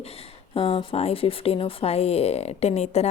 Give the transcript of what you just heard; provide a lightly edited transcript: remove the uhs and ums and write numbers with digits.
5:15, 5:10 ಈ ಥರ.